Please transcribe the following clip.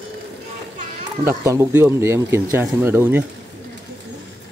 Nó đặt toàn bộ tiêu âm để em kiểm tra xem ở đâu nhé.